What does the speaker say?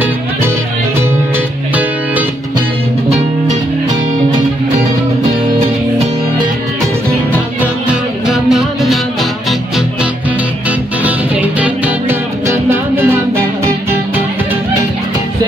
Na na na na na na na na. Say na na na na na na na na.